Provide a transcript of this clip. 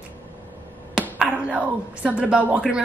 I don't know, something about walking around.